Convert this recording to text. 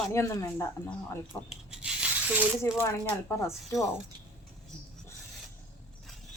പണിയൊന്നും വേണ്ട, എന്നാൽ അല്പം ജോലി ചെയ്യുവാണെങ്കിൽ അല്പം റെസ്റ്റും ആവും.